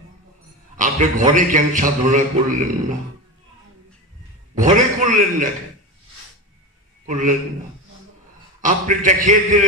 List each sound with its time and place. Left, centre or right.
0.7 s a man's voice: right
4.6 s a man's voice: right
7.1 s a man's voice: right
8.5 s a man's voice: right